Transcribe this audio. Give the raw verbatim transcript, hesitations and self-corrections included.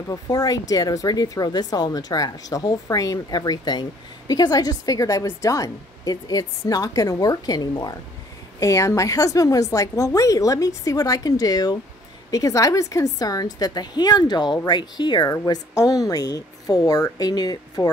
Before I did, I was ready to throw this all in the trash, the whole frame, everything, because I just figured I was done. It, it's not gonna work anymore. And my husband was like, well, wait, let me see what I can do. Because I was concerned that the handle right here was only for a new, for